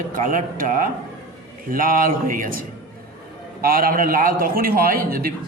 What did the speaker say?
কালারটা লাল হয়ে গেছে। আর আমরা লাল তখনই হয় যদি